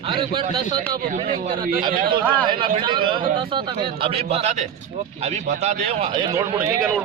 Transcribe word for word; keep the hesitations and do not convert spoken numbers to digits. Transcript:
अभी तो जो है ना बिल्डिंग, अभी बता दे, अभी बता दे, वहाँ- ये ನೋಡ್ಬಿಡು, ಈಗ ನೋಡ್ಬಿಡು.